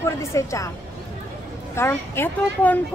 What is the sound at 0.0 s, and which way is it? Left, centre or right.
Speech, centre.